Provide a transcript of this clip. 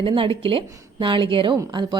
നടുക്കിൽ നാളികേരവും അതുപോലെ.